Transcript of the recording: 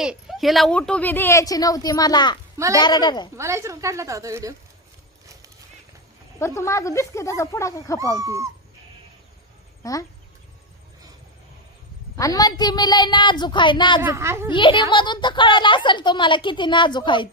हिला उठू बी द्यायची नव्हती मला. डरा डरा. मला विचारून काढला होता व्हिडिओ. पण तू माझं बिस्किटाचा पुडा का खपावती हा? आणि म्हणती मी लय नाजूक आहे, नाजूक. येडी मधून तर कळायला असेल तुम्हाला किती नाजूक आहे.